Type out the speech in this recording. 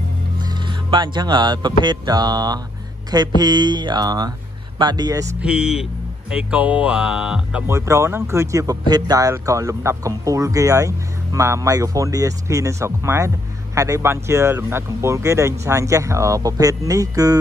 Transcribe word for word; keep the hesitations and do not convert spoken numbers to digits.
បាទអញ្ចឹងប្រភេទ K P បាទ D S P Echo ដប់មួយ Pro ហ្នឹងគឺជាប្រភេទដែលក៏លំដាប់កំពូលគេហើយមក microphone D S P នៅស្រុកខ្មែរហេតុអីបានជាលំដាប់កំពូលគេដែលថាអញ្ចេះប្រភេទនេះគឺ។